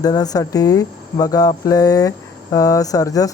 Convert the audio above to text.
देण्यासाठी बघा आपले सर्जा.